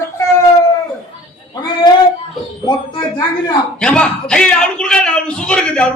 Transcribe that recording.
மொத்த ஜாங்கிரியா. ஏம்பா, ஐயா, அவனுக்கு கொடுக்காத, அவனுக்கு சுகர் இருக்குது.